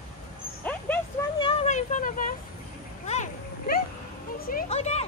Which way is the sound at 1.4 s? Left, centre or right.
Centre.